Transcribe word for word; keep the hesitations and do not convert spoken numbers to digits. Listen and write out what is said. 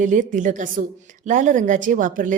तिलक असो, लाल रंगाचे वापरले.